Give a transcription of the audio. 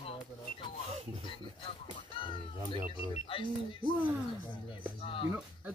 Zambia abroad. Wow. You know, I